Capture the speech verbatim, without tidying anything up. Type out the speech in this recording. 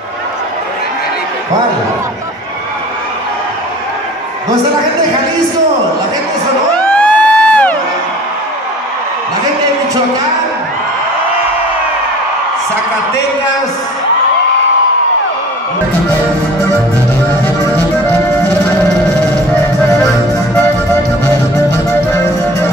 ¿Cuál? ¿Dónde está la gente de Jalisco? La gente de Sonora. La gente de Michoacán. Zacatecas.